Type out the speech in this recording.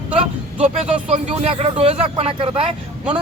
मात्र झोपेचं सोंग घेऊन याकडे डोळेझाकपणा करत आहे. म्हणून.